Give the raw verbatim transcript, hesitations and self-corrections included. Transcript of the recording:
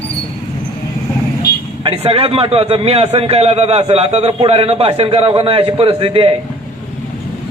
आणि सगळ्यात महत्वाचं, मी असन कैला दादा असेल, आता तर पुढाऱ्यानं भाषण करावं का नाही अशी परिस्थिती आहे.